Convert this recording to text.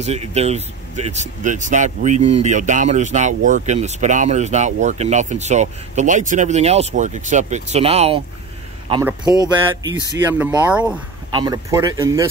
It's not reading, the odometer's not working, the speedometer's not working, nothing. So the lights and everything else work except it. So now I'm going to pull that ECM tomorrow. I'm going to put it in this.